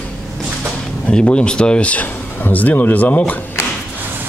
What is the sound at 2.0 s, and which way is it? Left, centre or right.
Speech, left.